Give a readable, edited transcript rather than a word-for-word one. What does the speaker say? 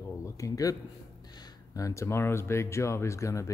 All looking good. And tomorrow's big job is going to